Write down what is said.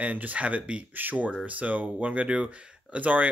and just have it be shorter. So what I'm gonna do is already